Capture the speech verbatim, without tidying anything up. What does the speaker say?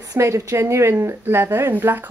It's made of genuine leather in black.